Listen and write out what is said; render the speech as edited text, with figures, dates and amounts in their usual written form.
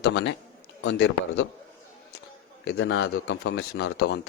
ಮನೆ ಹೊಂದಿರಬಾರ್ದು. ಇದನ್ನು ಅದು ಕನ್ಫರ್ಮೇಷನ್ ಅವ್ರು ತೊಗೊತಾರೆ.